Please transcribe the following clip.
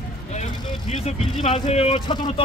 자, 여기도 뒤에서 밀지 마세요. 차도로.